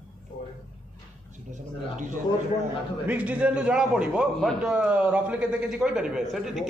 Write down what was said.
ସେଟା sir. Mix ଡିଜାଇନରୁ ଜଣାପଡ଼ିବ, but ରଫଲି କେତେ କେଜି କହିପାରିବେ ସେଠି ଟିକେ?